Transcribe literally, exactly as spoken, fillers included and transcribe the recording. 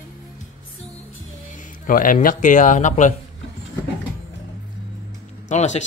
Rồi em nhấc kia nóc lên. Nó là.